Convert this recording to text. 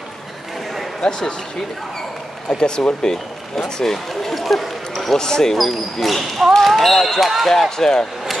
That's just cheating. I guess it would be. Let's see. We'll see. We review. Oh, drop catch there.